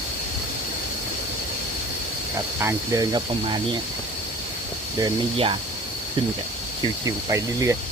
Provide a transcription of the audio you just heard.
ครับทางเดินก็ประมาณนี้ เดินไม่ยากขึ้นแบบชิวๆไปเรื่อยๆ